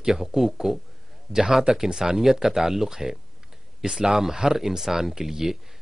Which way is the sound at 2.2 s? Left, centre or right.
Centre.